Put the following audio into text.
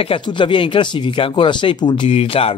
Che ha tuttavia in classifica ancora 6 punti di ritardo.